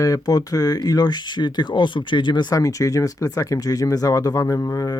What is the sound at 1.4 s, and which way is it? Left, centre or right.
Speech, left.